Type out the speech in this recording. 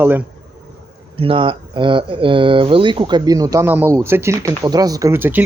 На велику кабіну та на малу. Це тільки, одразу скажу, це тільки.